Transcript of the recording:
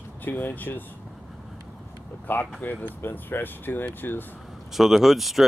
2 inches. The cockpit has been stretched 2 inches. So the hood's stretched.